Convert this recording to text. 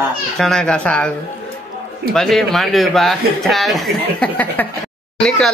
ચણા કા શાક, પછી માંડવી પાક, ચાલ. નિકાલ.